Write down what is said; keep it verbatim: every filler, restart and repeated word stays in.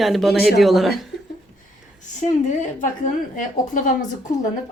Yani bana hediye İnşallah. olarak. Şimdi bakın e, oklavamızı kullanıp.